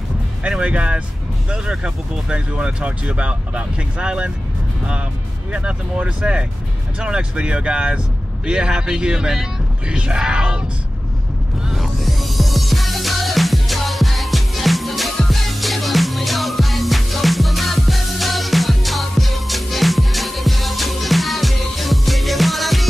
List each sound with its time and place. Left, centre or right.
0.4 s speech: right
5.5 s speech: right
11.7 s music: centre